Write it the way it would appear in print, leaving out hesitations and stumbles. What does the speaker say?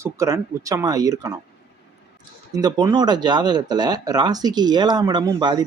சுக்கிரன் உச்சமாக இருக்கணும். இந்த பொண்ணோட ஜாதகத்தில் ராசிக்கு 7ஆம் இடமும் பாதிப்பு.